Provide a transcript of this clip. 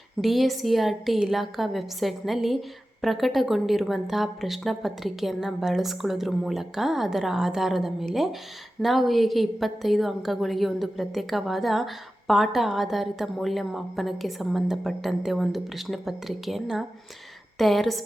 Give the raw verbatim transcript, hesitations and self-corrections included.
D S E R T ಇಲಾಖಾ ವೆಬ್ಸೈಟ್ನಲ್ಲಿ ಪ್ರಕಟಗೊಂಡಿರುವಂತಹ ಪ್ರಶ್ನೆ ಪತ್ರಿಕೆಯನ್ನು ಬಳಸ್ಕೊಳ್ಳೋದ್ರ ಮೂಲಕ ಅದರ ಆಧಾರದ ಮೇಲೆ ನಾವು ಹೇಗೆ ಇಪ್ಪತ್ತೈದು ಅಂಕಗಳಿಗೆ ಒಂದು ಪ್ರತ್ಯೇಕವಾದ ಪಾಠ ಆಧಾರಿತ ಮೌಲ್ಯಮಾಪನಕ್ಕೆ ಸಂಬಂಧಪಟ್ಟಂತೆ ಒಂದು ಪ್ರಶ್ನೆ ಪತ್ರಿಕೆಯನ್ನು ತಯಾರಿಸ್.